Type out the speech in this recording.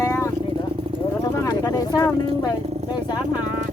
นี่ละ แล้วก็หันก็ได้เศร้าหนึ่งไปได้35